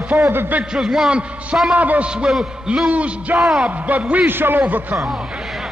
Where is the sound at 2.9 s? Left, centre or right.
Right.